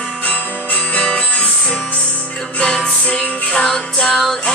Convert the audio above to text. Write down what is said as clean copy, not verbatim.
6, commencing countdown.